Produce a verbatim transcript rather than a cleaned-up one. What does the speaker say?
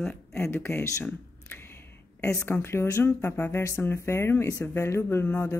Education. As conclusion, Papaver somniferum is a valuable model.